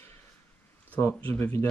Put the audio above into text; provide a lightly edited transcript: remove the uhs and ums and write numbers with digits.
To, żeby wideo.